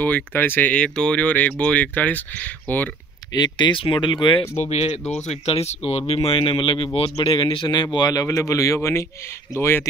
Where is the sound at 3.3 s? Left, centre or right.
Left.